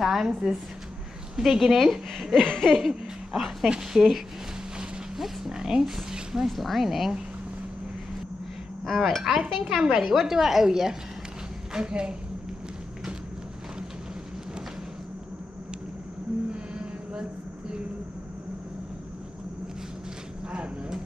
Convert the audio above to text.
Times is digging in. Oh, thank you. That's nice. Nice lining. All right, I think I'm ready. What do I owe you? Okay. Let's do, I don't know.